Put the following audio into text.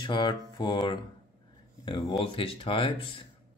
Chart for voltage types.